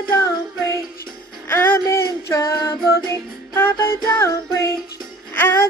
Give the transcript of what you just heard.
Don't preach, I'm in trouble deep. Papa, don't preach. I've